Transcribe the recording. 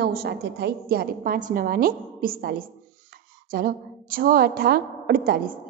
9 સાથે થાય ત્યારે 5 નવાને 45. ચાલો, 6 અઠા 48.